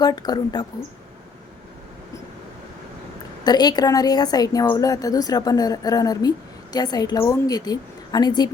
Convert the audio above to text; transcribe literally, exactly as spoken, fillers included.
Cut करून टाकू. तर एक रनर एका साईडने ववलं, आता दुसरा पण रनर मी त्या साईडला वळून घेते आणि झीप.